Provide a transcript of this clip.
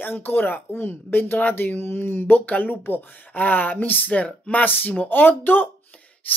Ancora un bentornato in bocca al lupo a mister Massimo Oddo.